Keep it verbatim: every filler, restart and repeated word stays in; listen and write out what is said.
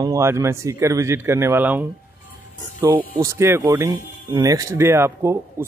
हूँ, आज मैं सीकर विजिट करने वाला हूँ, तो उसके according next day आपको उस।